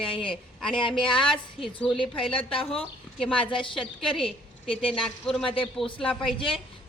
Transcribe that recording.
आहे आणि आम्ही आज ही झोली फैलत आहोत की माझा शेतकरी तिथे नागपूरमध्ये पोचला पाहिजे.